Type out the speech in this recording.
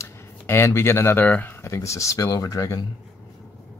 And we get another, I think this is Spillover Dragon.